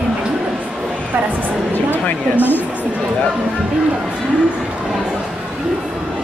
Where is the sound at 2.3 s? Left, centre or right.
Left.